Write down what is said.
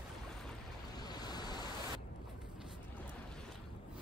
(no speech)